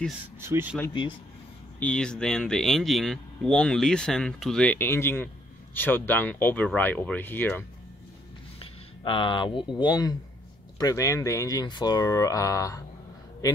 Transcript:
This switch like this is then the engine won't listen to the engine shutdown override over here. Won't prevent the engine for any.